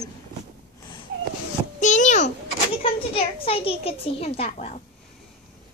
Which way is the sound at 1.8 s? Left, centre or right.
Left.